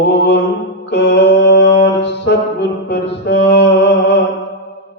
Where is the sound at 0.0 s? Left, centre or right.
Left.